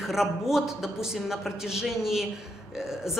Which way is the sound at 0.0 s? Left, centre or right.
Centre.